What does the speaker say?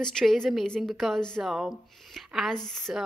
This tray is amazing because as